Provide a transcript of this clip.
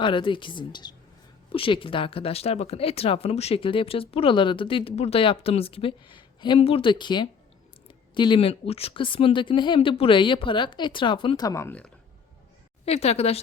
Arada iki zincir. Bu şekilde arkadaşlar, bakın etrafını bu şekilde yapacağız. Buralara da burada yaptığımız gibi hem buradaki dilimin uç kısmındakini hem de buraya yaparak etrafını tamamlayalım. Evet arkadaşlar.